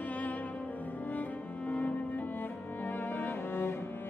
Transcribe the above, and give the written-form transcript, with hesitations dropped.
(no speech)